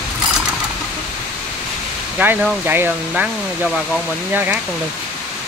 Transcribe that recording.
Cái nữa không chạy rồi mình bán cho bà con mình giá khác luôn đi.